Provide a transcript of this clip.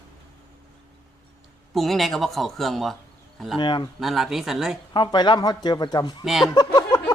ปรุงยังไงก็บ่เข้าเครื่องบ่นั่นล่ะ แม่น นั่นล่ะเป็นจั่งซั้นเลย เฮาไปลำเฮาเจอประจำ แม่น